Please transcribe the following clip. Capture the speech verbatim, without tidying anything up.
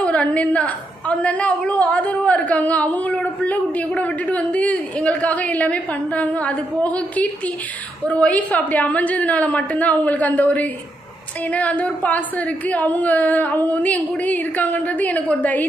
ஒரு அண்ணன் தான். அந்த அண்ணன் அவ்வளோ ஆதரவாக இருக்காங்க. அவங்களோட பிள்ளை குட்டியை கூட விட்டுட்டு வந்து எங்களுக்காக எல்லாமே பண்ணுறாங்க. அது போக கீர்த்தி ஒரு ஒய்ஃப் அப்படி அமைஞ்சதுனால மட்டும்தான் அவங்களுக்கு அந்த ஒரு ஏன்னா அந்த ஒரு பாசம் இருக்குது. அவங்க அவங்க வந்து என் கூடயே இருக்காங்கன்றது எனக்கு ஒரு தைரியம்.